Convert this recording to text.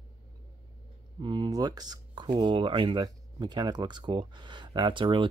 Looks cool. I mean, the mechanic looks cool. That's a really